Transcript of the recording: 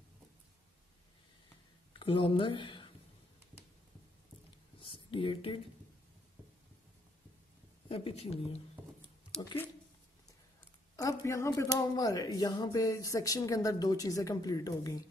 Columnar ciliated epithelium. Okay, अब यहाँ पे तो हमारे यहाँ पे सेक्शन के अंदर दो चीजें कंप्लीट हो गई।